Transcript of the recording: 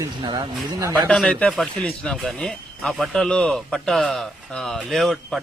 పట్టానైతే పరిశీలించినాం, కానీ ఆ పట్టాలో పట్టా లేఅవుట్.